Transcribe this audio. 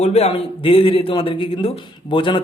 বলবে, আমি ধীরে ধীরে তোমাদেরকে কিন্তু বোঝানোর।